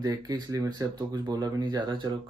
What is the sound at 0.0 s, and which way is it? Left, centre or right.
Speech, centre.